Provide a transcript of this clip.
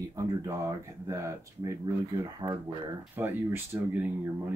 Underdog that made really good hardware, but you were still getting your money.